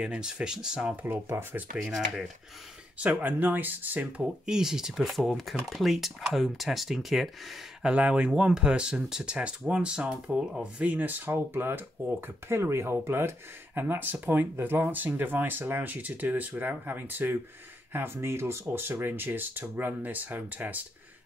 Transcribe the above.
An insufficient sample or buffers being added. So a nice, simple, easy to perform, complete home testing kit, allowing one person to test one sample of venous whole blood or capillary whole blood. And that's the point. The lancing device allows you to do this without having to have needles or syringes to run this home test.